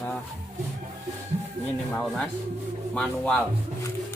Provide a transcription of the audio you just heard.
Nah, ini mau, Mas, manual.